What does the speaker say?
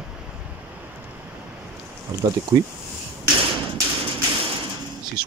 Guardate qui. Si